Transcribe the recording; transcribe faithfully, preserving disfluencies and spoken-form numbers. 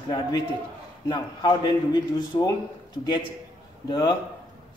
Graduated. Now, how then do we do so to get the